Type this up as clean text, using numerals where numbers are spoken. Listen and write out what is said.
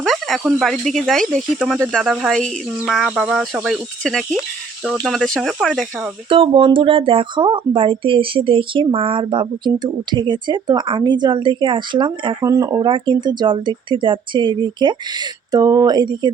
এখন বাড়ির দিকে যাই, দেখি তোমাদের দাদা ভাই, মা, বাবা সবাই উঠছে নাকি। তো তোমাদের সঙ্গে পরে দেখা হবে। তো বন্ধুরা দেখো, বাড়িতে এসে দেখি মা আর বাবু কিন্তু উঠে গেছে। তো আমি জল দেখে আসলাম, এখন ওরা কিন্তু জল দেখতে যাচ্ছে এদিকে। তো এদিকে।